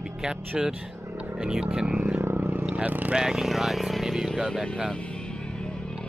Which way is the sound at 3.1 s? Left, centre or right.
Centre.